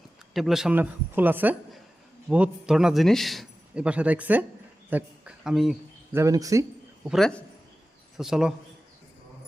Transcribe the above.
টেবিলের সামনে ফুল আছে, বহুত ধরনের জিনিস এই পাশে রাখছে। দেখ, আমি যাবে নিচ্ছি উপরে। তো চলো।